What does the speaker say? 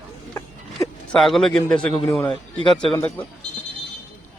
ছাগলও কিনতে এসে ঘুগনি মনে হয়। কি খাচ্ছে এখন দেখতো?